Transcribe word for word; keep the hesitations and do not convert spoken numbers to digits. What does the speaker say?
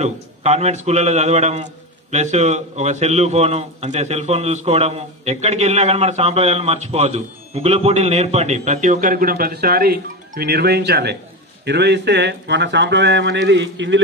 Convent స్కూళ్ళలో చదవడము, plus ఒక సెల్ ఫోను, అంతే సెల్ ఫోన్ చూసుకోవడము, ఎక్కడికి వెళ్ళినా కానీ మన సాంప్రదాయాలను మర్చిపోవద్దు. ముగ్గుల పోటీలు నేర్పండి ప్రతి ఒక్కరికి కూడా. ప్రతిసారి ఇవి నిర్వహించాలి. నిర్వహిస్తే మన సాంప్రదాయం అనేది కింది.